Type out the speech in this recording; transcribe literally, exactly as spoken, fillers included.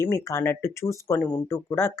ఏమీ కానట్టు చూసుకొని ఉంటూ కూడా.